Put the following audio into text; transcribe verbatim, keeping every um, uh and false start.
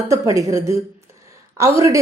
நடத்தப்படுகிறது. அவருடைய.